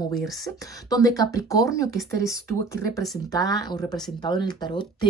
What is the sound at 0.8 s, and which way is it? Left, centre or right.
Speech, centre.